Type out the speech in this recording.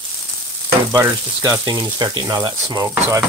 And the butter's disgusting and you start getting all that smoke. So I've